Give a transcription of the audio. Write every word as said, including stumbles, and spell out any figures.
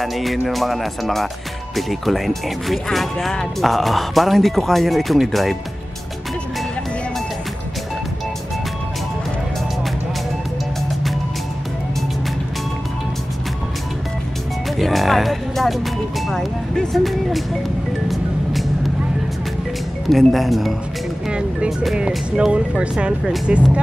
Yun yung mga nasa mga pelikula and everything. May aga. Oo, parang hindi ko kayang itong i-drive. Hindi, sandali lang, hindi naman siya. Hindi mo kaya, di lalo hindi ko kaya. Hindi, sandali lang po. Ganda, no? And this is known for San Francisco.